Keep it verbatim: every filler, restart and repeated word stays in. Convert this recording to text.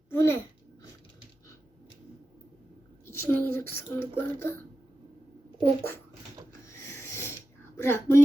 Bu ne? İçine girip sandıklarda ok. Bırak bu ne?